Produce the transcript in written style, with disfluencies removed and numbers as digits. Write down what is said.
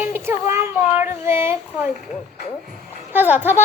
Bir tabağım vardı ve kayboldu. Hazal tabağı.